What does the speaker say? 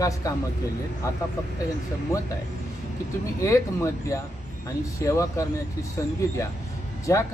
विकास कामं केले. आता फक्त यांचं मत आहे की तुम्ही एक मत द्या आणि सेवा करण्याची संधी द्या. ज्या.